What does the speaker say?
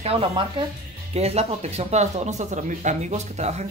La marca, que es la protección para todos nuestros amigos que trabajan.